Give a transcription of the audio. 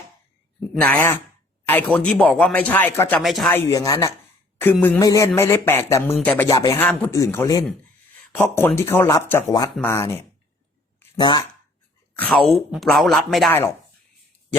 ไหนอะไอคนที่บอกว่าไม่ใช่ก็จะไม่ใช่อยู่อย่างนั้นอะคือมึงไม่เล่นไม่ได้แปลกแต่มึงจะอย่าไปห้ามคนอื่นเขาเล่น เพราะคนที่เขารับจากวัดมาเนี่ย นะ เรารับไม่ได้หรอก